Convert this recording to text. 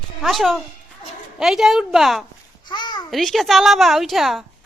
আসো, এইটাই উঠবা, রিক্সা চালাবা উঠা।